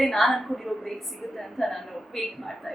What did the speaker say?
ನಾನು ಅನ್ಕೊಂಡಿರೋ ಬ್ರೇಕ್ ಸಿಗುತ್ತೆ ಅಂತ ನಾನು ವೇಟ್ ಮಾಡ್ತಾ.